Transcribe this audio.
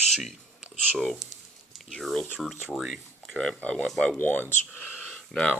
C. So 0 through 3. Okay, I went by ones. Now,